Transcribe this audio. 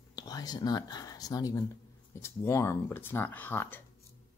Why is it not, it's not even, it's warm, but it's not hot.